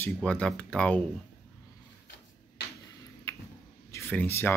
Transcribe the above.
Consigo adaptar o diferencial.